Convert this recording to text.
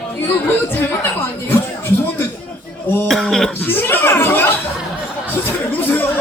이거 뭐 잘못된 거 아니에요? 죄송한데, 와, 씨름하라고요? 선생님 왜 그러세요?